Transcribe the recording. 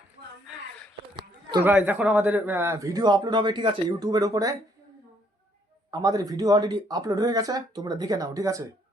তো গাইজ, এখন আমাদের ভিডিও আপলোড হবে, ঠিক আছে, ইউটিউবের উপরে। আমাদের video already upload হয়ে গেছে, তোমরা দেখে নাও, ঠিক আছে।